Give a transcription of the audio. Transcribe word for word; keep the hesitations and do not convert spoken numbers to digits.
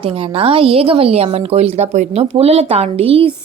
பார்த்தீங்கன்னா ஏகவல்லி அம்மன் கோயிலுக்கு தான் போயிருந்தோம். புழலை தாண்டி.